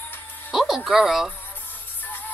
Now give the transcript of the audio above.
Ooh, girl.